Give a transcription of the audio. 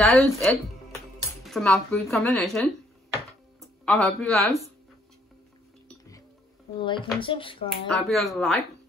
That is it for my food combination. I hope you guys like and subscribe. I hope you guys like.